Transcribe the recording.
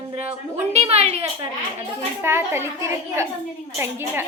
ಅಂದ್ರ ಉಂಡಿ ಮಾಡ್ಲಿಕತ್ತಾರ್ರಿ ಅದು. ಇಂಥ ತಲಿ ತಿರುಕ ತಂಗಿನ.